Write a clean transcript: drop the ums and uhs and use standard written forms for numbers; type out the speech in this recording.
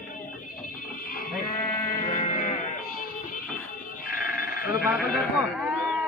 రెండు పలకలు పెట్టుకో.